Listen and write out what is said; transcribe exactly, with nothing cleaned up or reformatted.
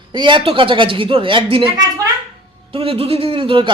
এই এত কাছাকাছি কি তোর একদিনে? কাজ করা। তুমি তো দুদিন তিন দিন ধরে।